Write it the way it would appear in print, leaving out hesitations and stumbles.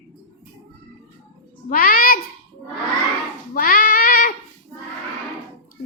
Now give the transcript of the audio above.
વાજ. વાજ.